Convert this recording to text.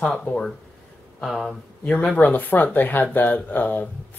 Top board. You remember on the front they had that.